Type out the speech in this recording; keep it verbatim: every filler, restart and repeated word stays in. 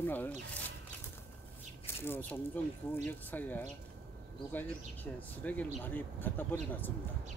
오늘 요 송정 구 역사에 누가 이렇게 쓰레기를 많이 갖다 버려놨습니다.